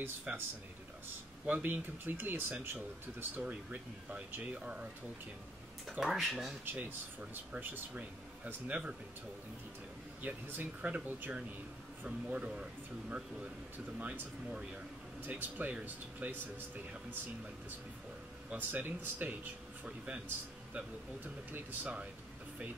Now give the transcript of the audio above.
Fascinated us. While being completely essential to the story written by J.R.R. Tolkien, Gollum's long chase for his precious ring has never been told in detail. Yet his incredible journey from Mordor through Mirkwood to the mines of Moria takes players to places they haven't seen like this before, while setting the stage for events that will ultimately decide the fate.